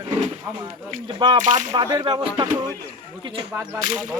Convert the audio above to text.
বা বাঁধের ব্যবস্থা করুক কিছু।